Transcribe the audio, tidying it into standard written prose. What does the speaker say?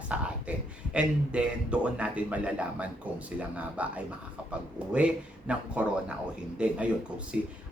Sa atin. And then, doon natin malalaman kung sila nga ba ay makakapag-uwi ng corona o hindi. Ngayon, kung si